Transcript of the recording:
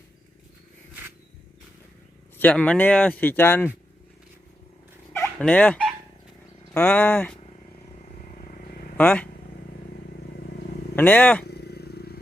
จะมาเนี่ย ศรีจันทร์ มาเนี่ย มา มา มาเนี่ย